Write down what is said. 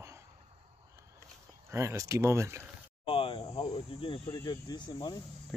All right, let's keep moving. How you getting pretty good, decent money?